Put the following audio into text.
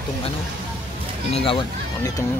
Itong ano, ginagawa nitong.